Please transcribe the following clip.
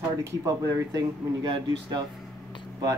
Hard to keep up with everything when you gotta do stuff. But